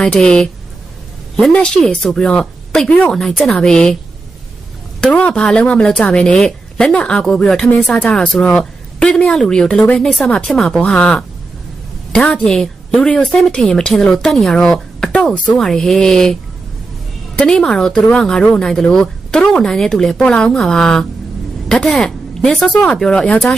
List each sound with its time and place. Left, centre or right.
0.0 s speech: centre
5.0 s speech: centre
12.4 s a woman's voice: centre
17.4 s a woman's voice: centre
23.0 s speech: centre